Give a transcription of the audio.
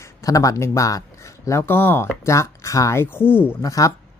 ธนบัตร 1 บาท แล้วก็จะขายคู่นะครับ